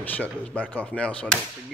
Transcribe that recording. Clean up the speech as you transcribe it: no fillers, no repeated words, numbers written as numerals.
Shut those back off now so I don't forget.